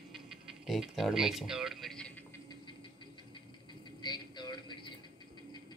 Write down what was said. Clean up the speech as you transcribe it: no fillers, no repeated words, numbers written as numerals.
Take third medicine.